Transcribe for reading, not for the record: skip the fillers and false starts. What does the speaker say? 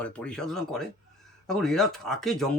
পরিসাধনা করে। এখন এরা থাকে জঙ্গল।